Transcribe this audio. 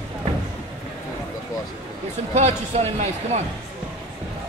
Get some purchase on him, mate. Come on.